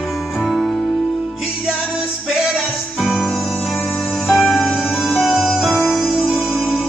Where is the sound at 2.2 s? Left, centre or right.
Centre.